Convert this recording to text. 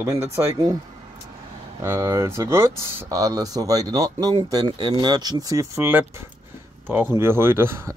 Instrumente zeigen. Also gut, alles soweit in Ordnung. Den Emergency Flap brauchen wir heute.